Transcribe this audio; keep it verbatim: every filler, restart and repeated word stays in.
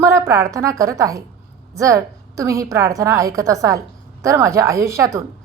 तुम्हाला प्रार्थना करत आहे. जर तुम्ही ही प्रार्थना ऐकत असाल तर माझ्या आयुष्यातून.